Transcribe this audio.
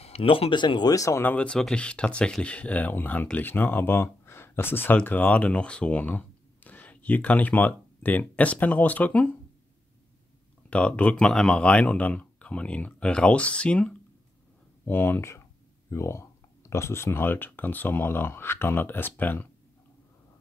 Noch ein bisschen größer und dann wird es wirklich tatsächlich unhandlich, ne? Aber das ist halt gerade noch so, ne? Hier kann ich mal den S-Pen rausdrücken. Da drückt man einmal rein und dann kann man ihn rausziehen. Und ja, das ist ein halt ganz normaler Standard S-Pen.